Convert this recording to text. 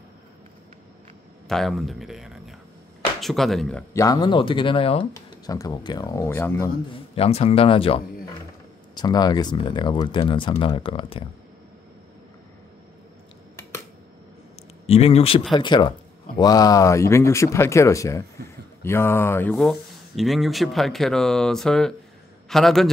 다이아몬드입니다. 얘는요. 축하드립니다. 양은 어떻게 되나요? 잠깐 볼게요. 오, 양 상당하죠? 예. 상당하겠습니다. 내가 볼 때는 상당할 것 같아요. 268캐럿. 와, 268캐럿이에요. 이야, 이거 268캐럿을 하나 건져.